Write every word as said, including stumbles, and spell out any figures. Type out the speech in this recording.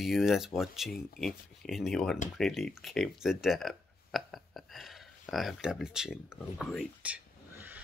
You that's watching, if anyone really gives a damn. I have double chin. Oh, great.